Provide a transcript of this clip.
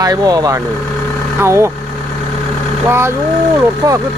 ายบ่บาดนี้ เอา ว่าอยู่รถข้อคือ